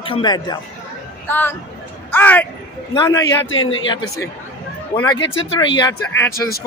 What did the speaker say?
Come back down. Done. All right. No, you have to end it. You have to say. When I get to three, you have to answer this question.